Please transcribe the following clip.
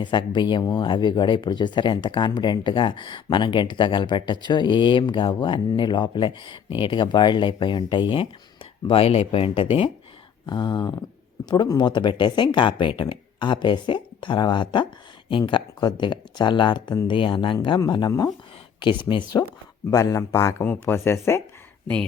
సగ్బియ్యము అవి కూడా ఇప్పుడు చూసారు ఎంత కాన్ఫిడెంట్గా మనం గంటితో కలపెట్టచ్చు, ఏం కావు, అన్నీ లోపలే నీట్గా బాయిల్డ్ అయిపోయి ఉంటాయి, బాయిల్ అయిపోయి ఉంటుంది. ఇప్పుడు మూత పెట్టేసి ఇంకా ఆపేయటమే. ఆపేసి తర్వాత ఇంకా కొద్దిగా చల్లారుతుంది అనంగా మనము కిస్మిస్ బెల్లం పాకము పోసేసి.